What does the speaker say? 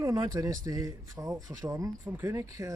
19 ist die Frau verstorben vom König.